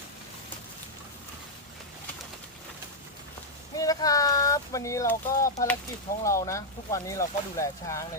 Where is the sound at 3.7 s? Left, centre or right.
Centre.